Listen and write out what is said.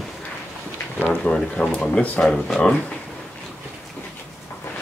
And I'm going to come on this side of the bone.